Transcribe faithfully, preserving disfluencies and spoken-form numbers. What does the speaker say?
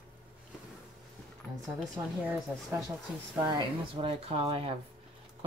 And so this one here is a specialty spine, is what I call. I have